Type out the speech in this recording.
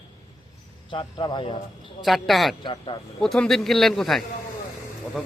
চারটা ভাইয়া। চারটা হাট। চারটা। প্রথম দিন কিনলেন কোথায়? প্রথম।